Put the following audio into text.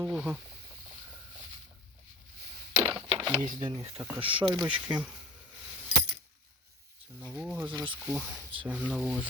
Нового. Є до них також шайбочки. Це нового зразку, це нового.